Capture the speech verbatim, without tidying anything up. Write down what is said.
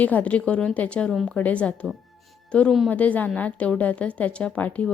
खात्री करून त्याच्या रूमकडे जातो. तो रूममध्ये जाणार तेवढ्यातच त्याच्या पाठीवर.